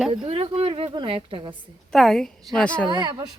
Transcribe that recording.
দুই রকমের বেগুন একটা গাছে। তাই মাশাআল্লাহ। আবার।